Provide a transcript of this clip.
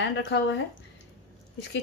रखा हुआ है। इसके।